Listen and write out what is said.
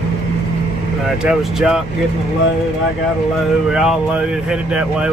All right, that was Jock getting a load. I got a load. We all loaded, headed that way.